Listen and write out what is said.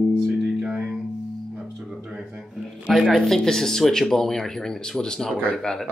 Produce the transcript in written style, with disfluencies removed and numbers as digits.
CD gain. No, still not doing anything. I think this is switchable and we aren't hearing this. We'll just not worry about it.